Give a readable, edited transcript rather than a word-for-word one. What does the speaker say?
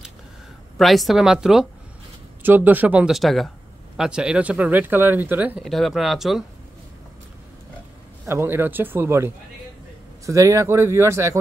Price থাকবে মাত্র 1450 টাকা। আচ্ছা, এটা হচ্ছে আপনার রেড কালারের ভিতরে, এটা হবে আপনার আঁচল এবং এটা হচ্ছে full body. So দেরি না করে ভিউয়ার্স এখন।